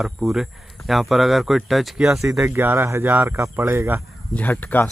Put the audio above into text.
पूरे यहाँ पर अगर कोई टच किया सीधे 11,000 का पड़ेगा झटका।